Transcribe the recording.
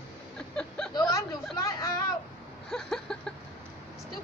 Don't want to fly out.